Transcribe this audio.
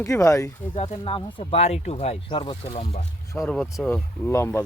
কি ভাই? এই জাতের নাম হচ্ছে বাড়ি টু ভাই, সর্বোচ্চ লম্বা। সর্বোচ্চ লম্বা।